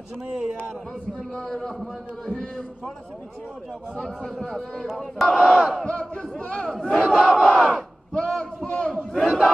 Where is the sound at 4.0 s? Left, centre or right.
Centre.